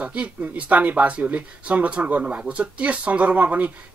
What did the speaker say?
कि स्थानीयवासीहरूले संरक्षण गर्नुभएको छ, त्यस सन्दर्भमा पनि।